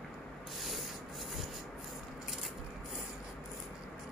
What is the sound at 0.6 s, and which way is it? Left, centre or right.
Rub, centre.